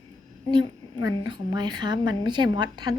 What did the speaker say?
นี่มันของ Minecraft มันไม่ใช่ mod ท่าน